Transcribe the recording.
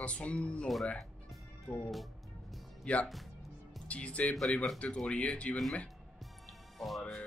सुन हो रहा है। तो या चीज़ें परिवर्तित हो रही है जीवन में और।